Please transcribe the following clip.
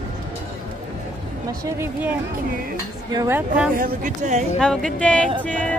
Ma chérie, viens. You're welcome. Have a good day. Have a good day too.